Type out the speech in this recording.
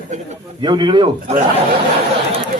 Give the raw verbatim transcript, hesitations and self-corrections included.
येऊ इकडे येऊ.